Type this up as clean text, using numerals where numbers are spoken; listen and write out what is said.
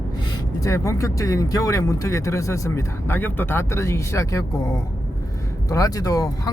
이제 본격적인 겨울의 문턱에 들어섰습니다. 낙엽도 다 떨어지기 시작했고 도라지도.